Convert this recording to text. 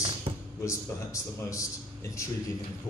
Was perhaps the most intriguing and important.